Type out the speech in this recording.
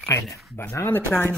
Eine Banane klein.